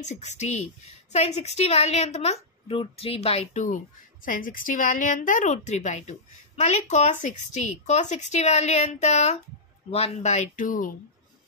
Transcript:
60. Sine 60 value ఎంతమా? √3/2. Sine 60 value ఎంత? √3/2. మళ్ళీ cos 60, cos 60 value ఎంత? 1/2.